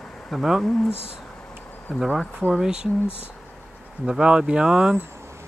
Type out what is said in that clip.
The mountains and the rock formations and the valley beyond.